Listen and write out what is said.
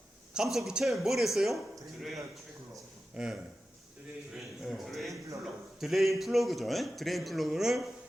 감속기 처음에 뭘 했어요? Drain. 예. Drain plug. Drain plug죠. 예? Drain plug를.